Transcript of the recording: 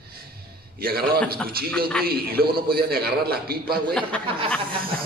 Y agarraba mis cuchillos, güey, y luego no podía ni agarrar la pipa, güey.